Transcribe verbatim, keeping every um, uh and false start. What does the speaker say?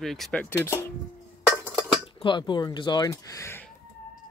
We expected. Quite a boring design.